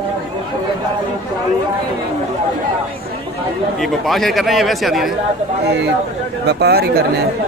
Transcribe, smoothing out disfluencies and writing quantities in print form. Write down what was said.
ये व्यापार शेयर करना है या वैसे आती है? ये व्यापार ही करने।